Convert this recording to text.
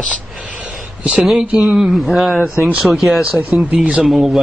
It's an 18 thing, so yes, I think these are more.